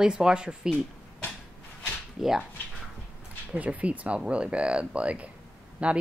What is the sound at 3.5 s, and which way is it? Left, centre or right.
Speech, right.